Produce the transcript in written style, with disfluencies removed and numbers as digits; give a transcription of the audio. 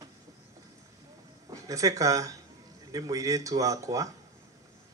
Rebecca nĩ mũirĩtu wakwa.